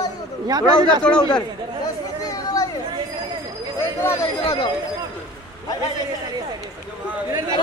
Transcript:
थोड़ा उधर, थोड़ा उधर।